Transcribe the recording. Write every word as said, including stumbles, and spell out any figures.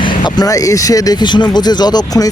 আপনারা এসে দেখে শুনে বুঝে যতক্ষণ।